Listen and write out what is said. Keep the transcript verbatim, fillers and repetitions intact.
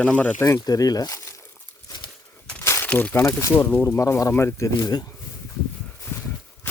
தென்னை மரம் எத்தனைன்னு தெரியல. ஒரு கணக்குக்கு ஒரு நூறு மரம் வர மாதிரி தெரியுது.